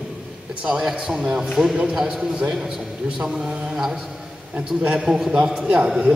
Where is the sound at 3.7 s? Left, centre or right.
Centre.